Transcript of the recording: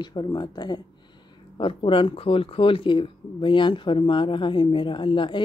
फरमाता है और कुरान खोल खोल के बयान फरमा रहा है मेरा अल्लाह।